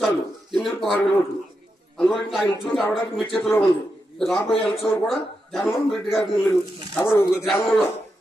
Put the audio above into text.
8,16,000 ఓట్లు. అందువల్ల ఆయన ముఖ్యమంత్రి అవడానికి మీ చేతిలో ఉంది. రాబోయే ఎలక్షన్ కూడా జగన్మోహన్ రెడ్డి గారిని మీరు ఎవరు గ్రామంలో.